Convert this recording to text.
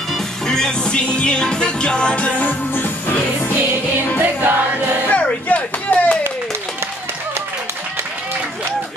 Is he in the garden? Is he in the garden? Very good, yay!